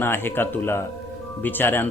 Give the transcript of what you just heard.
आहे का तुला? बिचाऱ्यांचा.